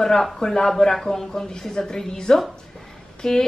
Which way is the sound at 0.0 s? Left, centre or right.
Centre.